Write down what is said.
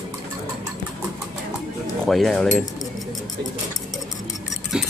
Khuấy đều lên.